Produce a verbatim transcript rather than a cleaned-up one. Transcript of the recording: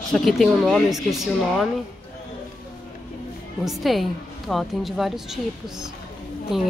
Isso aqui tem um nome, eu esqueci o nome. Gostei. Ó, tem de vários tipos. Tem